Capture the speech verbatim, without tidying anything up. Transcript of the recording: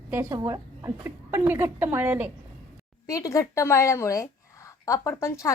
त्याच्यामुळं आणि पीठ पण मी घट्ट मळलेले. पीठ घट्ट मळल्यामुळे पापड पण छान.